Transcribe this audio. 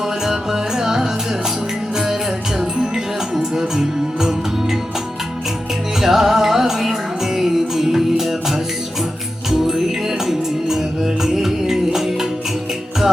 പരാഗസുന്ദര ചന്ദ്രമുഖബിംബം നിലാവിന്റെ നീലഭസ്മ കുറിയണിഞ്ഞവളേ.